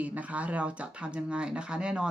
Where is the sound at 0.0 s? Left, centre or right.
Right.